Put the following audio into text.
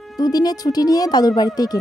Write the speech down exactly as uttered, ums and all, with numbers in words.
দুদিনের ছুটি নিয়ে দাদুর বাড়িতে গেলাম।